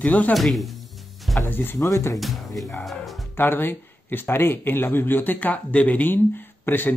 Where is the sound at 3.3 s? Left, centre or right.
Left.